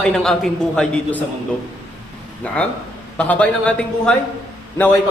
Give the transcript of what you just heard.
Ang aking buhay dito sa mundo. Naam, pahabain ang ating buhay, naway.